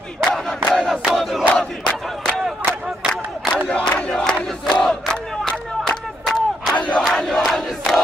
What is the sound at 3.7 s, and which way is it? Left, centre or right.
Crowd, centre.